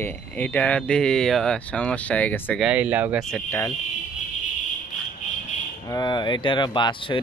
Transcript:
এটা দেখি সমস্যা হয়ে গেছে গায়ে লাউ গাছের টাল, এটারও বাঁশ।